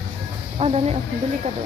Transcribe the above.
Oh, dali. Oh, bili ka doon.